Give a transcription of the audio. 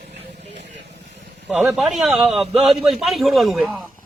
હવે પાણી 10 દિવસ પાણી છોડવાનું છે.